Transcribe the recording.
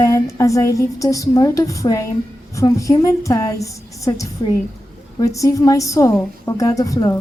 Then, as I leave this mortal frame, from human ties set free, receive my soul, O God of love.